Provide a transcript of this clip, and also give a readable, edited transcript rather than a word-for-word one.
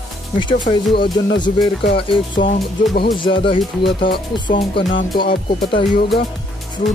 Mister Faizu और जन्नत जुबैर का एक सॉन्ग जो बहुत ज़्यादा हिट हुआ था, उस सॉन्ग का नाम तो आपको पता ही होगा, फ्रूट।